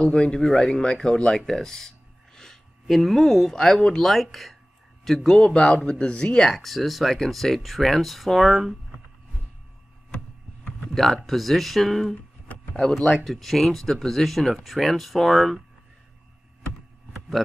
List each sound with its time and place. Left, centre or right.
0.0 s speech: centre
1.4 s a sound: centre
3.5 s speech: centre
11.2 s speech: centre